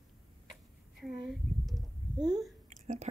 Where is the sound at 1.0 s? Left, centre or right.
Centre.